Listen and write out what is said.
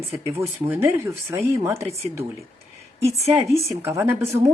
Восьму енергію в своїй матриці долі. І ця вісімка, вона безумовно.